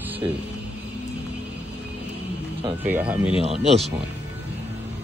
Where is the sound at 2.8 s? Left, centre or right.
Centre.